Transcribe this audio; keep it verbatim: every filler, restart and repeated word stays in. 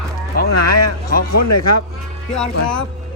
ของหายอ่ะขอค้นหน่อยครับ พี่ออนครับ